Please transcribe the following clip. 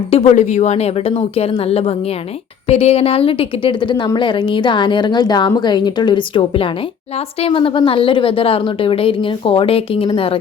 അടിപൊളി വ്യൂ ആണ്, എവിടെ നോക്കിയാലും നല്ല ഭംഗിയാണ്. പെരിയ കനാലിന് ടിക്കറ്റ് എടുത്തിട്ട് നമ്മൾ ഇറങ്ങിയത് ആനയിറങ്കൽ ഡാം കഴിഞ്ഞിട്ടുള്ളൊരു സ്റ്റോപ്പിലാണ്. ലാസ്റ്റ് ടൈം വന്നപ്പോൾ നല്ലൊരു വെതർ ആയിരുന്നു കേട്ടോ. ഇവിടെ ഇങ്ങനെ കോടയൊക്കെ ഇങ്ങനെ.